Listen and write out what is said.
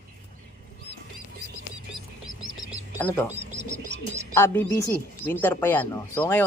Ano to? Ah, BBC. Winter pa yan, no? So ngayon,